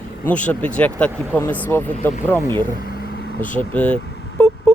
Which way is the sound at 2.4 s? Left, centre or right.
Centre.